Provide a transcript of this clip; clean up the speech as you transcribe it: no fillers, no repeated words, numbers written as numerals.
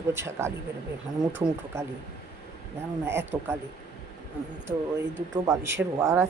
গোছা কালি বেরোবে, মানে মুঠো মুঠো কালি, জানো না এত কালি। তো এই দুটো বালিশের ওয়ার।